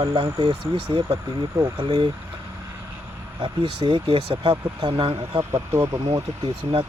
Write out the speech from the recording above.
Te sīse paṭhavipokkhare abhiseke sabbabuddhānaṃ aggappatto pamodati.